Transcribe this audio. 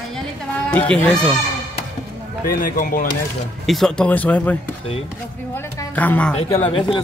¿Y qué es eso? Pene con boloñesa. ¿Y todo eso es, pues? Sí. Los frijoles caen. Cama. Es que a la vez le